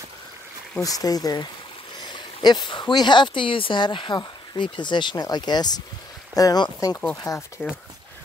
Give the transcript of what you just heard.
We'll stay there. If we have to use that, I'll reposition it, I guess. But I don't think we'll have to.